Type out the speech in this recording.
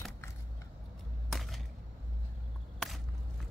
(no speech)